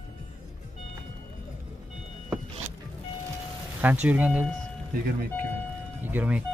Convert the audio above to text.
Qancha yurgan dedingiz? 22 ming. 22.